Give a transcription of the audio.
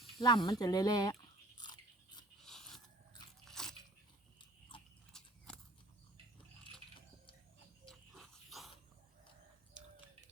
ลำมันจะแหล่ๆ